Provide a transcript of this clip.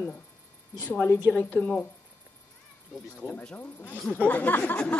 Ils sont allés directement au bistrot.